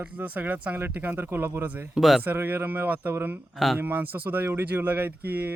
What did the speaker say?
सगळ्यात चांगलं ठिकाण तर कोल्हापूरच आहे. निसर्गरम्य वातावरण आणि माणसं सुद्धा एवढी जीवलग आहेत की.